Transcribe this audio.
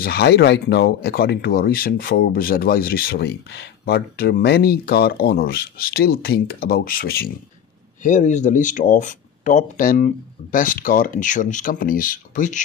Is high right now according to a recent Forbes advisory survey, but many car owners still think about switching. Here is the list of top 10 best car insurance companies which